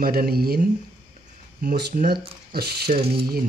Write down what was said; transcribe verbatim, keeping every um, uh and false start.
Madaniyin, Musnad Asy-Syamiyin.